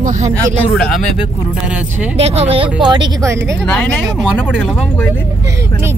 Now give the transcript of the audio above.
ମହାନ୍ତି। କୁରୁଡା, ଆମେ ଏବେ କୁରୁଡାରେ ଅଛେ। ଦେଖ, ପଢିକି କହିଲେ। ଦେଖ। ନାଇଁ, ମନେ ପଡିଗଲା ବା, ମୁଁ କହିଲି।